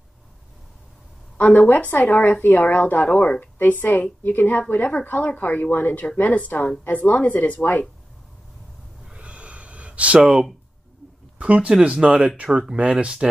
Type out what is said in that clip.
On the website rferl.org, they say, you can have whatever color car you want in Turkmenistan, as long as it is white. So, Putin is not a Turkmenistan.